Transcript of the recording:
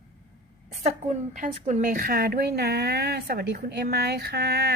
สกุลท่านสกุลเมคาด้วยนะ สวัสดีคุณเอไมค่ะ